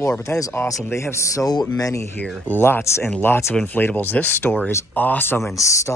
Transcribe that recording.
But that is awesome. They have so many here. Lots and lots of inflatables. This store is awesome and stuff.